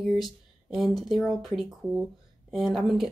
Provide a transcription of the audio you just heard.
And they're all pretty cool. And I'm gonna get